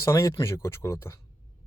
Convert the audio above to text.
Sana yetmeyecek o çikolata.